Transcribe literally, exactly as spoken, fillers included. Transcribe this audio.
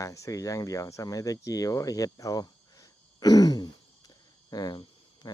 ซื้ออย่างเดียว สมัยตะกี้โอ้ยเฮ็ดเอา เออ